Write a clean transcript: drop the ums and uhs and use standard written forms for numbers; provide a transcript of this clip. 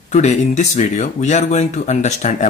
Today in this video we are going to understand